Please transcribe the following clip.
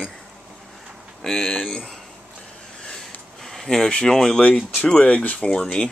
And you know, she only laid 2 eggs for me.